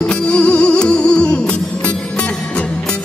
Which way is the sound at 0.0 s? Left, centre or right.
Left.